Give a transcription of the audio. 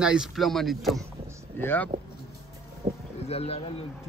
Nice plum on it too. Yep. There's a lot of little